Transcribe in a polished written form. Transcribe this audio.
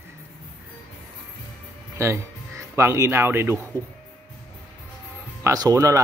Đây, quang in out đầy đủ. Mã số nó là.